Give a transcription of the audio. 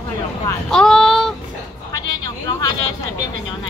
会融化了。哦。它就会融化，就会变成牛奶。